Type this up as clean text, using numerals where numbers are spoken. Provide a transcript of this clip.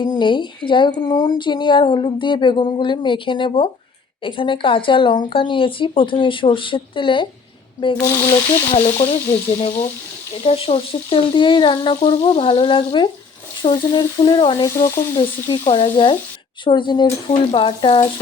নেই। যাই হোক, নুন, চিনি আর হলুদ দিয়ে বেগুনগুলি মেখে নেব। এখানে কাঁচা লঙ্কা নিয়েছি। প্রথমে সর্ষের তেলে বেগুনগুলোকে ভালো করে ভেজে নেব। এটা সর্ষের তেল দিয়েই রান্না করব, ভালো লাগবে। সজনের ফুলের অনেক রকম রেসিপি করা যায়। সজনের ফুল বাটা।